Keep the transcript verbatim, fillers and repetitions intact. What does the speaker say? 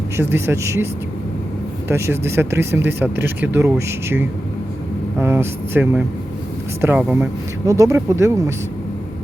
шістдесят шість та шістдесят три сімдесят, трішки дорожчі а, з цими стравами. Ну добре, подивимось.